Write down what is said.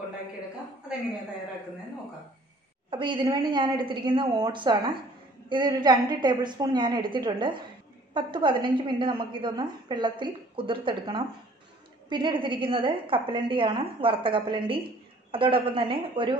ഉണ്ടാക്കിയെടുക്കാം. അതെങ്ങനെയാണ് തയ്യാറാക്കുന്നതെന്ന് നോക്കാം. അപ്പോൾ ഇതിനുവേണ്ടി ഞാൻ എടുത്തിരിക്കുന്ന ഓട്സാണ്. ഇതൊരു 2 ടേബിൾ സ്പൂൺ ഞാൻ എടുത്തിട്ടുണ്ട്. 10-15 മിനിറ്റ് നമുക്കിതൊന്ന് വെള്ളത്തിൽ കുതിർത്തെടുക്കണം. പിന്നെ എടുത്തിരിക്കുന്നത് കപ്പലണ്ടിയാണ്, വറുത്ത കപ്പലണ്ടി. അതോടൊപ്പം തന്നെ ഒരു